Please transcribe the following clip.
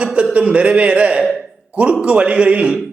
வாக்குத்தத்தம் நிறைவேற குறுக்கு வழிகளில்.